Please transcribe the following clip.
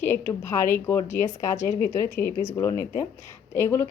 একটু ভারী গর্জিয়াস কাজের ভিতরে থ্রি পিসগুলো নিতে। এগুলো।